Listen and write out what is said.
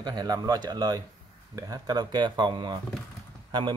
Có thể làm loa trả lời để hát karaoke phòng 20.